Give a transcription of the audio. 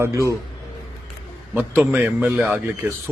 ಆಗ್ಲೂ ಮತ್ತೊಮ್ಮೆ MLA ಆಗ್ಲಿಕ್ಕೆ.